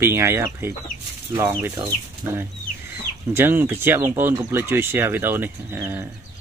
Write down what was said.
2ថ្ងៃ page long វីដេអូហ្នឹងហើយ។ អញ្ចឹងបញ្ជាក់បងប្អូនកុំភ្លេចជួយ share វីដេអូនេះ។